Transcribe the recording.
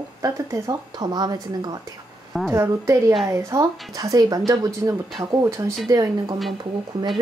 따뜻해서 더 마음에 드는 것 같아요. 제가 롯데리아에서 자세히 만져보지는 못하고 전시되어 있는 것만 보고 구매를